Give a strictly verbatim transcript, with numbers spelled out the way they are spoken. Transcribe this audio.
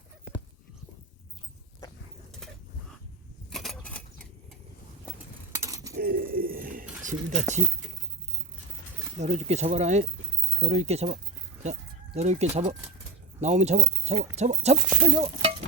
지다 지. 너를 줄게 잡아라. 에. 너를 있게 잡아. 자, 너를 있게 잡아. 나오면 잡아, 잡아, 잡아, 잡아, 빨리 잡아.